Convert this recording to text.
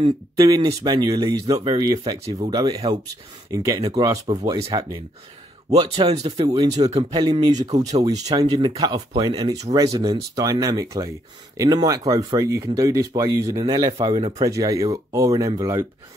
Doing this manually is not very effective, although it helps in getting a grasp of what is happening. What turns the filter into a compelling musical tool is changing the cutoff point and its resonance dynamically. In the MicroFreak, you can do this by using an LFO, an arpeggiator, or an envelope.